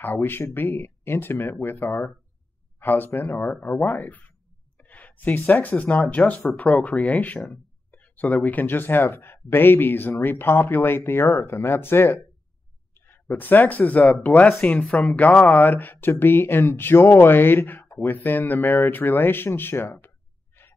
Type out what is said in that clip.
How we should be intimate with our husband or our wife. See, sex is not just for procreation, so that we can just have babies and repopulate the earth, and that's it. But sex is a blessing from God to be enjoyed within the marriage relationship.